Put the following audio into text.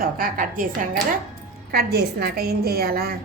ఒక కట్ చేసాం కదా, కట్ చేసినాక ఏం చేయాలా?